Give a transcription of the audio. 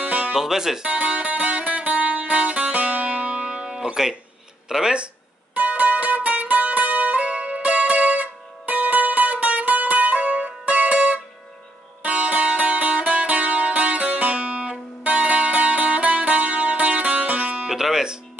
Dos veces. Ok, otra vez. Y otra vez.